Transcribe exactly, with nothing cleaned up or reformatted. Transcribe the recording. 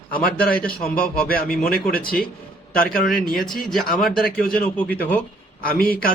আমার দ্বারা এটা সম্ভব হবে আমি মনে করেছি, তার কারণে নিয়েছি যে আমার দ্বারা কেউ যেন উপকৃত হোক। আমি কাজ।